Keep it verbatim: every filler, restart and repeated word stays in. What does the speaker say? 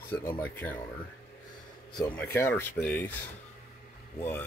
Sitting on my counter. So my counter space was.